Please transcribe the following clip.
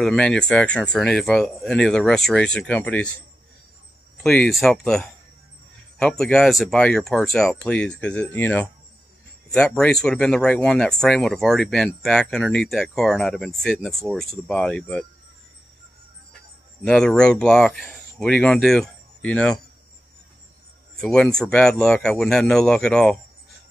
The manufacturer, for any of the restoration companies, please help the guys that buy your parts out, please, because you know, if that brace would have been the right one, that frame would have already been back underneath that car and I'd have been fitting the floors to the body. But another roadblock. What are you going to do? You know, if it wasn't for bad luck, I wouldn't have no luck at all.